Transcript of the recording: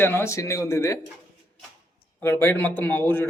చిన్నగా ఉంది ఇది. అక్కడ బయట మొత్తం మా ఊరు చూడు.